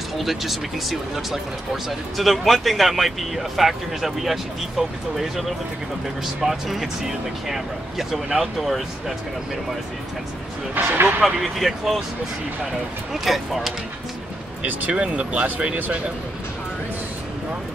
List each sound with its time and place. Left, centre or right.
0.2 s speech: centre
6.4 s speech: centre
10.8 s speech: right
11.2 s speech: centre
13.1 s speech: centre
14.6 s speech: right